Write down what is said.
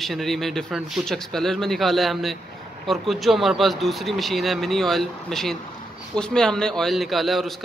Machinery में different कुछ expeller में निकाला है हमने, और कुछ जो हमारे पास दूसरी मशीन है mini oil machine, उसमें हमने ऑयल निकाला है और उसका।